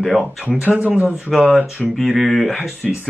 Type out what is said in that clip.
정찬성 선수가 준비를 할 수 있을